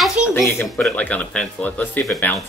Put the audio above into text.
I think you can put it like on a pencil. Let's see if it bounces.